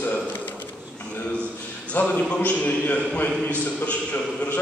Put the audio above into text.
Згадані порушення мають місце в першу чергу.